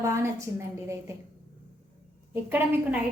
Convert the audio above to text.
బాగా నచ్చిందండి ఇదైతే. ఎక్కడ మీకు నైట్.